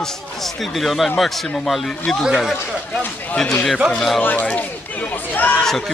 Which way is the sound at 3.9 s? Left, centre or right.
Centre.